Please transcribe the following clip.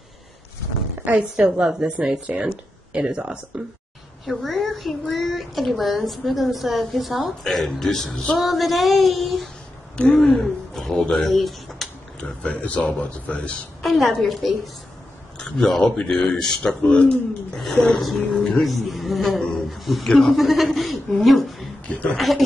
I still love this nightstand. It is awesome. Hello, hello, everyone. So we're going to serve yourself And deuces. for the day. Yeah, man. The whole day. Face. It's all about the face. I love your face. Yeah, I hope you do. You're stuck with it. So cute. Get off it. No. Get off.